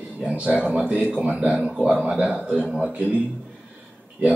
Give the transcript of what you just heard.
Yang saya hormati Komandan Koarmada atau yang mewakili, yang